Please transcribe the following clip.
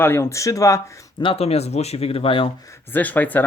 3-2, natomiast Włosi wygrywają ze Szwajcarami.